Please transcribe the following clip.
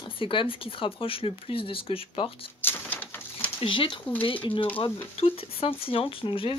C'est quand même ce qui se rapproche le plus de ce que je porte. J'ai trouvé une robe toute scintillante, donc je vais